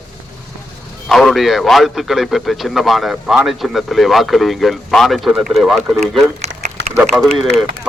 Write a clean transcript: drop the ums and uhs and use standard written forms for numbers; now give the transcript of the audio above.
அவருடைய வாழ்த்துக்களை பெற்ற சின்னமான பானை சின்னத்திலே வாக்களியுங்கள், பானை சின்னத்திலே வாக்களியுங்கள். இந்த பகுதியிலே.